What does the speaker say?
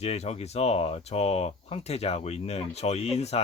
이제 저기서 저 황태자하고 있는 저 인사.